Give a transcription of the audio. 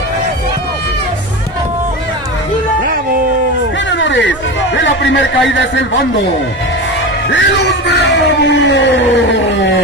¡Bravo! Ganadores de la primera caída es el bando de los Bravos.